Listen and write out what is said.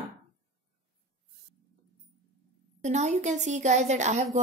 So now you can see guys that I have got